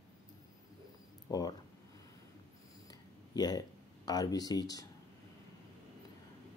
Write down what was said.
और यह RBCs।